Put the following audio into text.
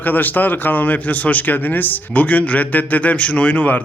Arkadaşlar, kanalıma hepiniz hoş geldiniz. Bugün Red Dead Redemption oyunu vardı.